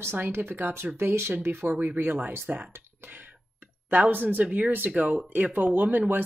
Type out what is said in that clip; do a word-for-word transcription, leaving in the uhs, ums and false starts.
Scientific observation before we realized that. Thousands of years ago, if a woman was